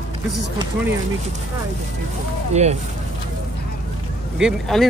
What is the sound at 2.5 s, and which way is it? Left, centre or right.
Speech, centre.